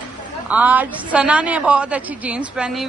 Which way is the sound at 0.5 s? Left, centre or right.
Centre.